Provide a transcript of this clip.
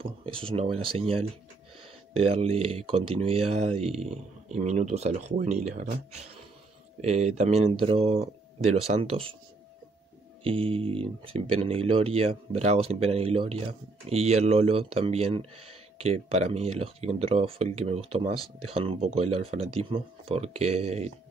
Eso es una buena señal de darle continuidad y minutos a los juveniles, ¿verdad? También entró De los Santos y sin pena ni gloria, Bravo sin pena ni gloria, y el Lolo también, que para mí de los que entró fue el que me gustó más, dejando un poco de lado el fanatismo, porque